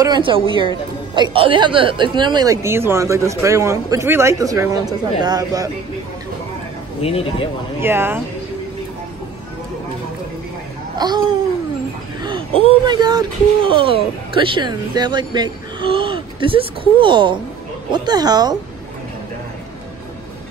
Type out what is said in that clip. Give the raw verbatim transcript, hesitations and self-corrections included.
Deodorants are weird. Like, oh, they have the, it's normally like these ones, like the spray ones, which we like the spray ones, it's not Yeah. bad, but. We need to get one anyway. Yeah. Oh, oh my god, cool. Cushions. They have like make, oh, this is cool. What the hell?